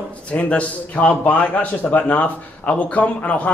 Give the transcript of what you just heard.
Send this card back, that's just a bit naff. I will come and I'll hand.